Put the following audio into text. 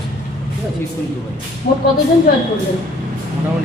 ঠিক আছে, মোট কতজন জয়েন করলেন? মোটামুটি।